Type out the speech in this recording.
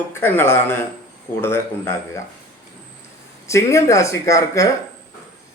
ദുഃഖങ്ങളാണ് കൂടുതൽ ഉണ്ടാകുക. ചിങ്ങം രാശിക്കാർക്ക്.